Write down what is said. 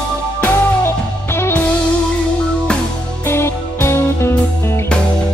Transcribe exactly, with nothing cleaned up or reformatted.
(no speech)